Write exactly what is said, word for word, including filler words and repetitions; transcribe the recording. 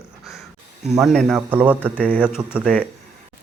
ಮಣ್ಣಿನ ಫಲವತ್ತತೆ ಹೆಚ್ಚುತ್ತದೆ.